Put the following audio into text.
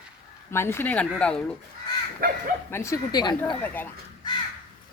മനുഷ്യനെ കണ്ടുകൂടാതുള്ളൂ, മനുഷ്യക്കുട്ടിയെ കണ്ടുകൂടാ.